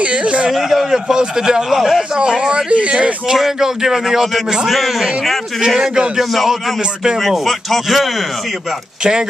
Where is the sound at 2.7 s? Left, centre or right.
Right.